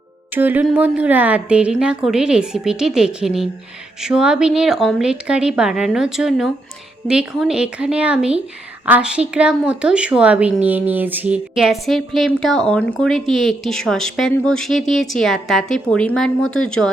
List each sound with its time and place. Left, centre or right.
0.3 s a woman's voice: centre
16.4 s speech: left
16.6 s a woman's voice: centre